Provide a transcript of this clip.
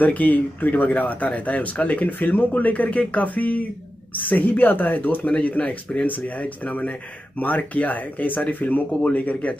की ट्वीट वगैरह आता रहता है उसका, लेकिन फिल्मों को लेकर के काफ़ी सही भी आता है दोस्त। मैंने जितना एक्सपीरियंस लिया है, जितना मैंने मार्क किया है, कई सारी फिल्मों को वो लेकर के।